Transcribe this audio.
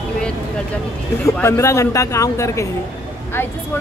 मैं घर जाके टीवी देखूँ। 15 घंटा काम करके। I just want.